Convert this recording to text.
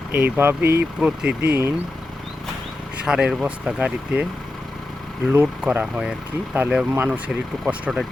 এইভাবেই প্রতিদিন সারের বস্তা গাড়িতে লোড করা হয় আর কি, তাহলে মানুষের একটু কষ্টটা।